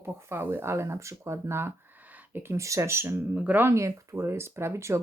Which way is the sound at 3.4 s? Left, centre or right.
Right.